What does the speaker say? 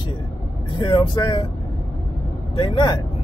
You know what I'm saying? They not.